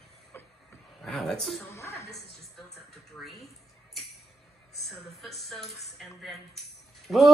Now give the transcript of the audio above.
Wow, that's... So a lot of this is just built up debris. So the foot soaks and then...